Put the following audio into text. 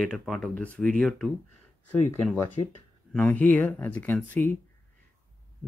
Later part of this video too, so you can watch it. Now here, as you can see,